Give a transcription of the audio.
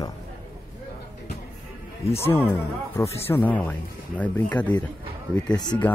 Isso é um profissional, hein? Não é brincadeira. Deve ter cigarro.